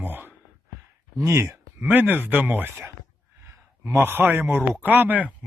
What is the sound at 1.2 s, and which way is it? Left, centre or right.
Speech, right.